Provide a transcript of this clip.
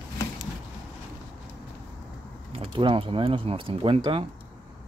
Altura más o menos unos 50.